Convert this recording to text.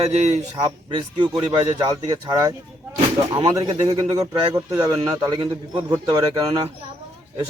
যে সাপ রেস্কিউ করি বা যে জাল থেকে ছাড়াই, তো আমাদেরকে দেখে কিন্তু কেউ ট্রাই করতে যাবেন না, তাহলে কিন্তু বিপদ ঘটতে পারে। কেননা।